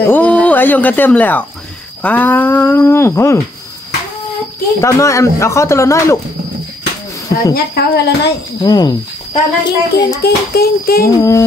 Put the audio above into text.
ໂອ້ ອາຍົງກໍເຕັມແລ້ວ. ອ້າວ ເຮີ້ຍ ເຕົ້ານ້ອຍ ເອົາເຂົ້າແຕ່ລະນ້ອຍລູກ. ເອົາຍັດເຂົ້າເຮືອນລະນ້ອຍ. ເຕົ້ານ້ອຍ ເກັ່ງ ເກັ່ງ ເກັ່ງ ເກັ່ງ.